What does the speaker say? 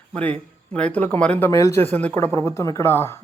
మరి రైతులకు మరింత మేలు చేసేందుకు కూడా ప్రభుత్వం ఇక్కడ.